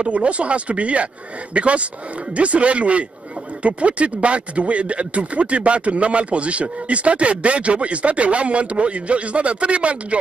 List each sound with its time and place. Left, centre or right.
0.1 s speech: right